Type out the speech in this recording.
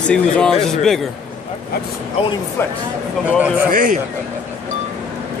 See whose arms is bigger. I won't even flex. I'm gonna go all the way around.